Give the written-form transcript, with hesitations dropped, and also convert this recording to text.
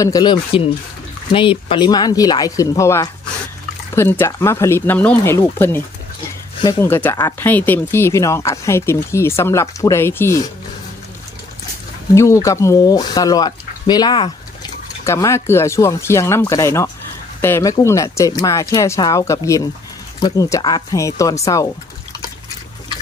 พิ่นก็เริ่มกินในปริมาณที่หลายขึ้น เพราะว่าเพิ่นจะมาผลิตน้ำนมให้ลูกเพิ่นนี่ แม่กุ้งก็จะอัดให้เต็มที่พี่น้อง อัดให้เต็มที่ สำหรับผู้ใดที่อยู่กับหมูตลอดเวลา ก็มาเกือช่วงเที่ยงนำก็ได้เนาะ แต่แม่กุ้งเนี่ยจะมาแค่เช้ากับเย็น แม่กุ้งจะอัดให้ตอนเช้า